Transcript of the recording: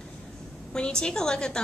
When you take a look at the